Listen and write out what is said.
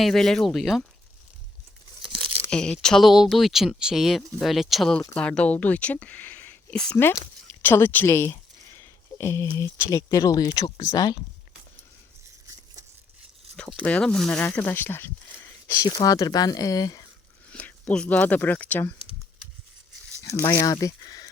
Meyveleri oluyor. Çalı olduğu için şeyi böyle çalılıklarda olduğu için ismi çalı çileği. Çilekleri oluyor çok güzel. Toplayalım bunları arkadaşlar. Şifadır. Ben buzluğa da bırakacağım. Bayağı bir.